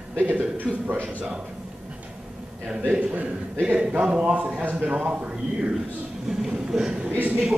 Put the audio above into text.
They get their toothbrushes out and they clean. They get gum off that hasn't been off for years. These people